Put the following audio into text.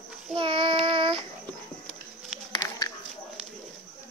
Ya.